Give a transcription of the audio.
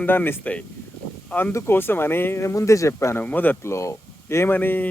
అందాన్ని ఇస్తాయి. అందుకోసమని నేను ముందే చెప్పాను మొదట్లో, ఏమని?